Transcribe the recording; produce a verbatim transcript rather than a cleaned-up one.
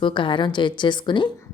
కారం చేర్చేసుకుని.